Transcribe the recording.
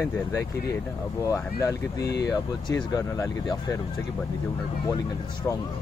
हेर्दाखेरि होइन, अब हामीलाई अलिकति अब चेज गर्नलाई अलिकति अप्ठ्यारो हुन्छ कि भन्ने थियो। उनीहरूको बलिङ अलिकति स्ट्रङ।